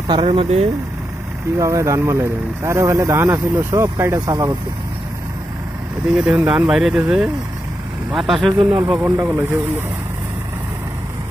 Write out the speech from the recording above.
সারের মধ্যে কিভাবে ধান মালাই দেখুন, চারিফালে ধান আছিল সব কাইটা সাফা করছে। এদিকে দেখুন ধান বাইরে দিয়েছে, বাতাসের জন্য অল্প গন্ডগোল হয়েছে বন্ধুরা।